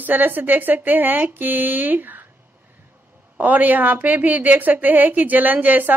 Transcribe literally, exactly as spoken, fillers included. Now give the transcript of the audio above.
इस तरह से देख सकते हैं कि और यहाँ पे भी देख सकते हैं कि जलन जैसा।